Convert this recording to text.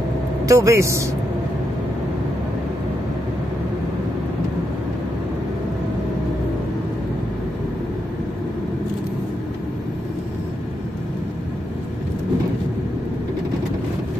Two bis.